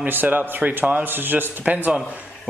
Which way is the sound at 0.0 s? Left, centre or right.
Right.